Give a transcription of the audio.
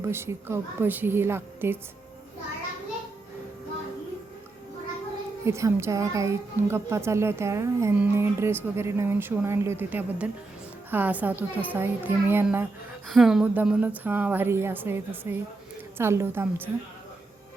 बशी, कप बशी ही लागतेच. इथे आमच्या काही गप्पा चालल्या होत्या. यांनी ड्रेस वगैरे नवीन शिवून आणले होते, त्याबद्दल हा असा तो तसा. इथे मी यांना मुद्दामूनच हा भारी असं आहे तसं आहे चाललं होतं आमचं.